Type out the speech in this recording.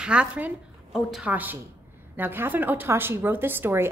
Kathryn Otoshi. Now, Kathryn Otoshi wrote this story